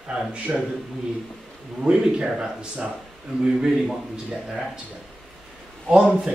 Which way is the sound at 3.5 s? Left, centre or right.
Centre.